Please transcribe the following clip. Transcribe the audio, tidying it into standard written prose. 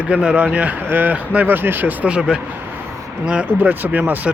Generalnie najważniejsze jest to, żeby ubrać sobie maseczkę.